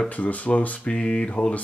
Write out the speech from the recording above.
Up to the slow speed, hold a